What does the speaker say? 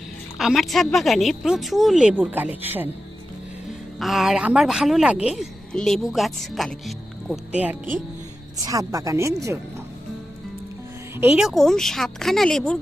আমার ছাদ বাগানে প্রচুর লেবুর কালেকশন, আর আমার ভালো লাগে লেবু গাছ কালেকশন করতে আর কি ছাদ বাগানের জন্য। এইরকম 7খানা লেবুর।